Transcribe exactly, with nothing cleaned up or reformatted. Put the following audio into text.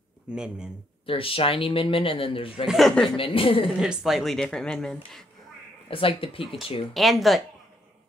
Min Min. There's shiny Min Min, and then there's regular Min Min. There's slightly different Min Min. It's like the Pikachu. And the...